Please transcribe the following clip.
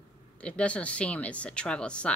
It doesn't seem it's a travel size.